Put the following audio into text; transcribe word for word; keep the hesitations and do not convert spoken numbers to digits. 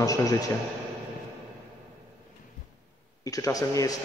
Nasze życie. I czy czasem nie jest